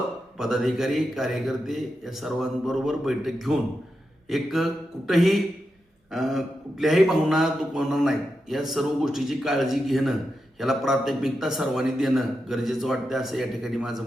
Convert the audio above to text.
पदाधिकारी, कार्यकर्ते या सर्वांबरोबर बैठक घेऊन एक कुठंही कुठल्याही भावना दुखवणार नाहीत या सर्व गोष्टीची काळजी घेणं, याला प्राथमिकता सर्वांनी देणं गरजेचं वाटतं, असं या ठिकाणी माझं.